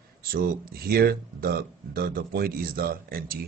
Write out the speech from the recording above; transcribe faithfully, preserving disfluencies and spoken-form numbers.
So here the, the, the point is the anti.